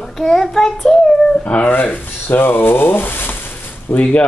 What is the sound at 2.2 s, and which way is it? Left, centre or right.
Speech, left.